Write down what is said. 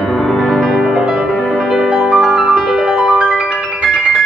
(no speech)